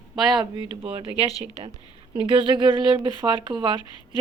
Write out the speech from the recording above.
Bayağı büyüdü bu arada gerçekten. Hani gözle görülür bir farkı var.